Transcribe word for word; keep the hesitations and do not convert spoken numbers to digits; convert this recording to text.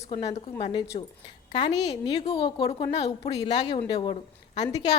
చేసుకున్నందుకు మన్నించు. కానీ నీకు ఓ కొడుకున్నా ఇప్పుడు ఇలాగే ఉండేవాడు. అందుకే.